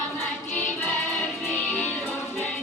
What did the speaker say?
На тій вербі.